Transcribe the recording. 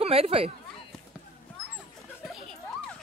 Com medo, foi?